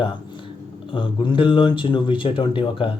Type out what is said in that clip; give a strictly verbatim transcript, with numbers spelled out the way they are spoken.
గుండెల్లోంచి నువ్వు ఇచ్చేటువంటి ఒక.